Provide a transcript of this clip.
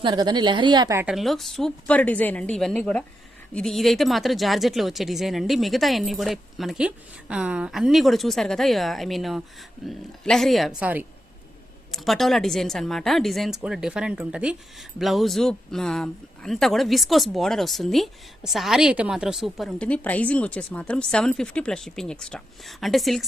కదండి, లహరియా ప్యాటర్న్లో super design అండి. ఇవన్నీ కూడా ఇదైతే మాత్రం జార్జెట్లో వచ్చే డిజైన్ అండి. మిగతా అన్ని కూడా మనకి అన్నీ కూడా చూసారు కదా. I mean leheriya, sorry, patola designs అనమాట. డిజైన్స్ కూడా డిఫరెంట్ ఉంటుంది. బ్లౌజు అంతా కూడా విస్కోస్ బార్డర్ వస్తుంది. శారీ అయితే మాత్రం సూపర్ ఉంటుంది. ప్రైజింగ్ వచ్చేసి మాత్రం 750 plus shipping extra. అంటే సిల్క్.